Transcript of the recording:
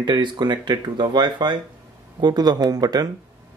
Printer is connected to the Wi-Fi. Go to the home button.